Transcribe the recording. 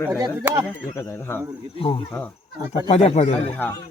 एकच आहे ना? हा. हा. आता पद्या पद्या. हा.